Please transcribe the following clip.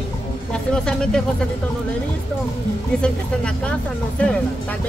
Lastimosamente Joselito no lo he visto. Dicen que está en la casa, no sé, ¿verdad? Tal vez.